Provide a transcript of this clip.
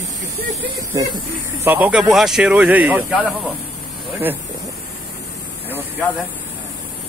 Fabão que é borracheiro hoje aí. É rosqueada, Fabão? É rosqueada, é?